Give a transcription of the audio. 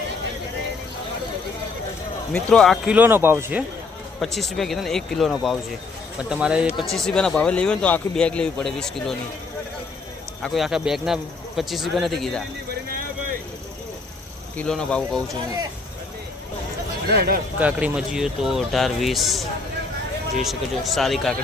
મિત્રો, આ કિલોનો ભાવ છે, 25 રૂપિયા કીધા ને, 1 કિલોનો ભાવ છે. પણ તમારે 25 રૂપિયાના ભાવે લેવી હોય ને તો આખી બેગ લેવી પડે 20 કિલોની. આ કોઈ આખા બેગના 25 રૂપિયા નથી કીધા, કિલોનો ભાવ કહું છું હું. કાકડીમાં જોઈએ તો 18, 20 જોઈ શકો છો, સારી કાકડી.